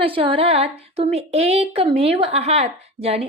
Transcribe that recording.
शहरात तुम्ही एकमेव आहात ज्याने.